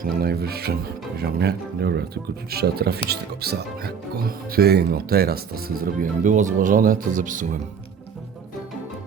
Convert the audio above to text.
Na najwyższym poziomie. Dobra, tylko tu trzeba trafić tego psa. Lekko. Ty, no teraz to sobie zrobiłem. Było złożone, to zepsułem.